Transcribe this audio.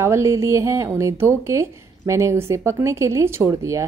चावल ले लिए हैं, उन्हें धो के मैंने उसे पकने के लिए छोड़ दिया।